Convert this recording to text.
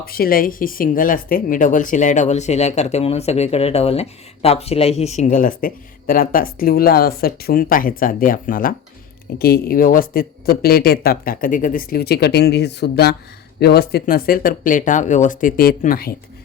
Top शिलाई ही single असते. मी double शिलाई डबल शिलाई करते म्हणून सगळीकडे डबल नाही, टॉप शिलाई ही सिंगल असते. तर आता स्लीवला असं ठेवून पाहायचं आधी आपणाला की व्यवस्थित प्लेट येतात का. कधी कधी स्लीवची कटिंग ही सुद्धा व्यवस्थित नसेल तर प्लेटा व्यवस्थित येत नाहीत.